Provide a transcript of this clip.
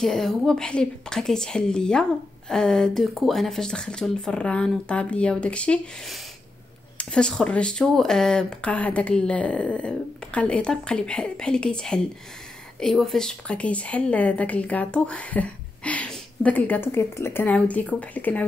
هو بحال بقى كيتحل ليا. Du coup أنا فاش دخلته للفران وطاب ليا وداكشي، فاش خرجته بقى هذاك بقى الإطار بقى لي بحال كيتحل. ايوا فاش بقى كيتحل داك الكاطو كنعاود لكم بحال كنعاود.